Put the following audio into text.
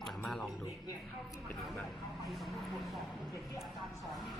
มาม่าลองดู เป็นไงบ้าง ไปสำรวจตรวจสอบกลุ่มเด็กที่อาจารย์สอนมี